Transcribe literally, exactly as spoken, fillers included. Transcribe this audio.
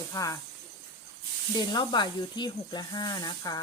ค่ะ เด่นรอบบ่ายอยู่ที่หกและห้านะคะ